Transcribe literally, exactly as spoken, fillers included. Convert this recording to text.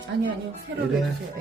아니 아니요, 세로로 이래. 해주세요.